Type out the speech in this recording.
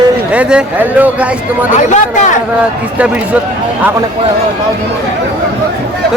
এই যে। Hello guys, তোমাদের তিস্তা ব্রিজত। এখন।